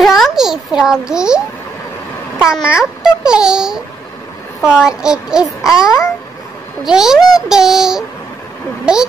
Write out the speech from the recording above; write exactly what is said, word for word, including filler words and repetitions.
Froggy, froggy, come out to play, for it is a rainy day. Big